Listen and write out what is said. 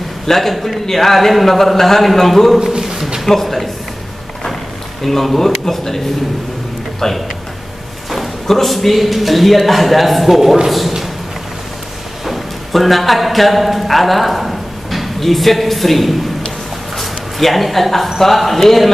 لكن كل عالم نظر لها من منظور مختلف، من منظور مختلف. طيب، كروسبي اللي هي الأهداف goals، قلنا أكد على defect free، يعني الأخطاء غير.